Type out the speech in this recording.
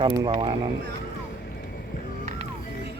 กันประมาณนั้น